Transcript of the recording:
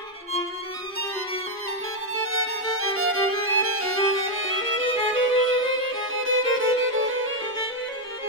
(no speech)